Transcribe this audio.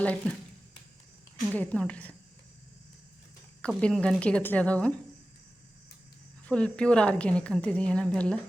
ಲೈಟ್ನ ಹಿಂಗೈತೆ ನೋಡ್ರಿ. ಕಬ್ಬಿನ ಗಣಕಿಗತ್ಲೆ ಅದಾವು. Full pure organic ಅಂತಿದೆ ಏನೋ ಬೆಲ್ಲ.